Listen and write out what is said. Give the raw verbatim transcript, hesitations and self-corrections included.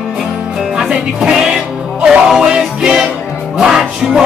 I said you can't always get what you want.